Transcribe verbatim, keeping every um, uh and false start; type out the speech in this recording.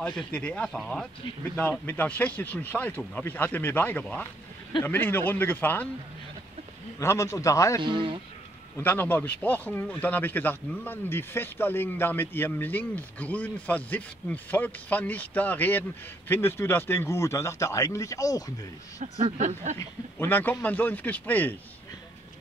Altes D D R-Fahrrad mit einer, mit einer tschechischen Schaltung, hab ich, hat er mir beigebracht. Dann bin ich eine Runde gefahren und haben uns unterhalten und dann nochmal gesprochen und dann habe ich gesagt, Mann, die Festerling da mit ihrem linksgrün versifften Volksvernichter reden, findest du das denn gut? Dann sagt er, eigentlich auch nicht. Und dann kommt man so ins Gespräch.